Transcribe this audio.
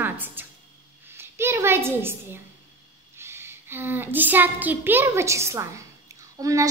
Первое действие. Десятки первого числа умножаем.